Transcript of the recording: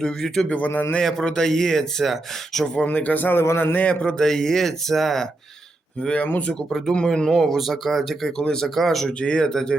В Ютубі вона не продається. Щоб вам не казали, вона не продається. Я музику придумаю нову, тільки коли закажуть, і это,